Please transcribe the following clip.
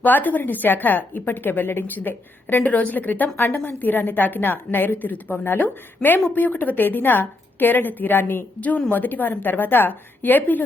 వాతావరణ శాఖ ఇప్పటికే వెల్లడించింది. 2 రోజుల క్రితం అండమాన్ తీరాన్ని తాకిన నైరుతి రుతుపవనాలు మే 31వ తేదీన కేరళ తీరాన్ని, జూన్ మొదటి వారం తర్వాత ఏపీలో.